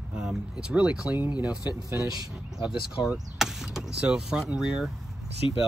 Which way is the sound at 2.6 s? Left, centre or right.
Centre.